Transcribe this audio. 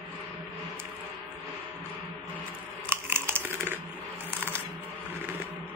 (no speech)